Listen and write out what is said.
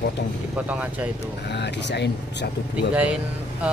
Potong dulu. Dipotong aja itu. Nah, desain satu dua. Tinggalin.